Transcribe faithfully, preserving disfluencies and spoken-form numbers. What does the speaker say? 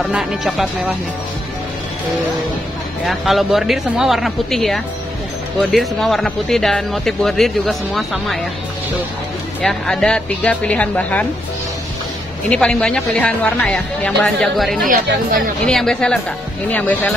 Warna ini coklat mewah nih. Tuh, ya, kalau bordir semua warna putih ya. Bordir semua warna putih dan motif bordir juga semua sama ya. Tuh. Ya, ada tiga pilihan bahan. Ini paling banyak pilihan warna ya, yang bahan jaguar ini ya. Iya, paling banyak. Ini yang best seller, Kak. Ini yang best seller.